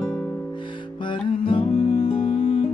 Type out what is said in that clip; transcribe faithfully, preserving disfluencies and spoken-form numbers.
पर नम।